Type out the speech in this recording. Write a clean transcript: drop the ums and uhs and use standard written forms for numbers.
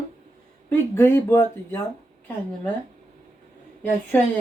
Bir gri boyatacağım kendime. Ya şöyle.